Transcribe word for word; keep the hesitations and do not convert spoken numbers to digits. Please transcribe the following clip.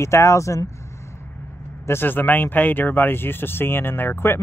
Thousand. This is the main page everybody's used to seeing in their equipment.